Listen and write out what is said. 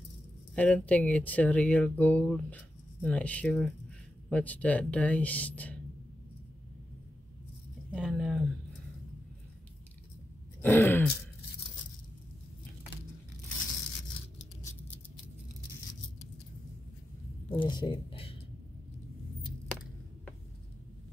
I don't think it's a real gold. I'm not sure what's that diced. And let me see.